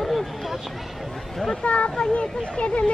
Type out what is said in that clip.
Rybka. To ta pani coś kiedy.